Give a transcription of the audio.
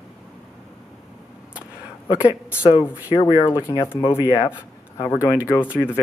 Okay, so here we are looking at the Movi app. We're going to go through the